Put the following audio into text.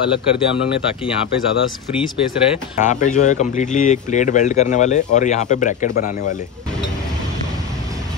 अलग कर दिया हम लोग ने ताकि यहाँ पे ज़्यादा फ्री स्पेस रहे। यहाँ पे जो है कम्प्लीटली एक प्लेट वेल्ड करने वाले और यहाँ पे ब्रैकेट बनाने वाले।